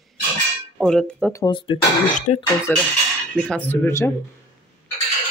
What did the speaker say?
Orada da toz dökülmüştü. Tozları birkaç süpüreceğim.